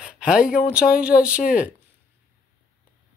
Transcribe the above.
How you gonna change that shit?